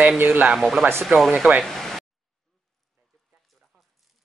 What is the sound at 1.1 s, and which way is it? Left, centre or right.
Speech, right.